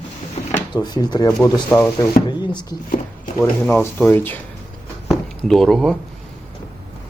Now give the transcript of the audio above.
То фільтр я буду ставити український. Оригінал стоїть дорого.